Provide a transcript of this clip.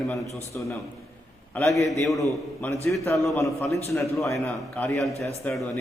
మనం చూస్తున్నాం. అలాగే దేవుడు మన జీవితాల్లో మనం ఫలించినట్లు ఆయన కార్యాలు చేస్తాడు అని.